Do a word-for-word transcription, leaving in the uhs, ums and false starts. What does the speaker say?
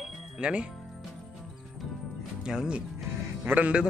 ഞാനീ ഞാൻ ഇവിടെ ഉണ്ട്.